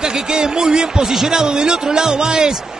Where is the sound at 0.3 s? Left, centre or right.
Centre.